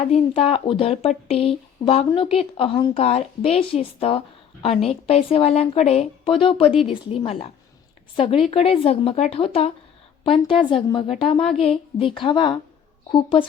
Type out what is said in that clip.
पराधीनता, उधळपट्टी, वागणुकीत अहंकार, बेशिस्त अनेक पैसेवाल्यांकडे पदोपदी दिसली मला. सगळीकडे झगमगाट होता, पण त्या झगमगाटामागे दिखावा खूपच.